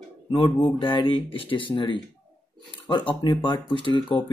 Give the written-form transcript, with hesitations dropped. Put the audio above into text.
Notebook, diary, stationery और अपने पाठ्य पुस्तक की कॉपी।